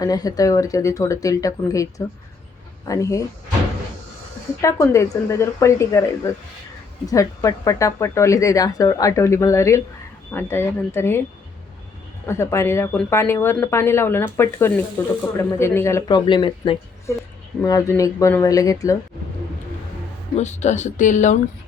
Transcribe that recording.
आणि अशा तव्यावरती आधी थोडं तेल टाकून घ्यायचं आणि हे असं टाकून द्यायचं आणि त्याच्यावर पलटी करायचं. झटपट पटापटवाली ते असं आठवली मला रील. आणि त्याच्यानंतर हे असं पाणी टाकून, पाणीवरनं पाणी लावलं ना पटकन निघतो तो कपड्यामध्ये, निघायला प्रॉब्लेम येत नाही. मग अजून एक बनवायला घेतलं, मस्त असं तेल लावून.